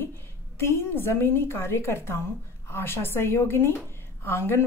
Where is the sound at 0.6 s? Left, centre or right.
Left.